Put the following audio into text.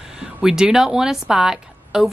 We do not want to spike over.